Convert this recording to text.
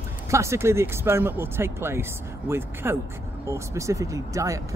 Classically, the experiment will take place with Coke, or specifically Diet Coke.